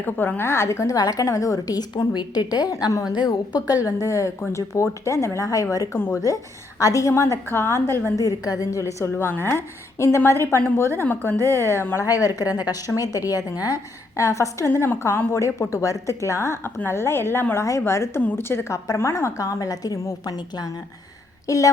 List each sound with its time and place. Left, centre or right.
0.0 s a woman's voice: left
8.2 s a woman's voice: left
12.0 s a woman's voice: left
18.2 s a woman's voice: left
21.4 s a woman's voice: left